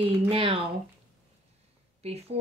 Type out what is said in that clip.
Now, before.